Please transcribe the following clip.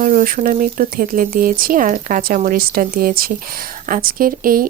রসুন আমি একটু থেতলে দিয়েছি আর কাঁচামরিচটা দিয়েছি। আজকের এই